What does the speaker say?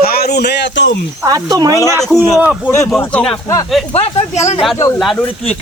સારું નહીં, આ તો આ તો મહી નાખું, બોડું ભાજી નાખું. ઉભા તમે પેલા નહીં જવું. લાડુડી તું.